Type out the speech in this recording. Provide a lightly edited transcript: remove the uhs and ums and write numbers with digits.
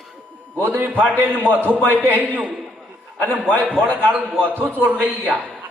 ગોદડી ફાટેલી, મોથું મોય પહેરી ગયું અને મોય ફોડ કાઢું, મોથું ચોર લઈ ગયા.